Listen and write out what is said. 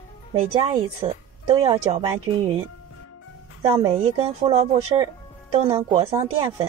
每加一次都要搅拌均匀，让每一根胡萝卜丝儿都能裹上淀粉。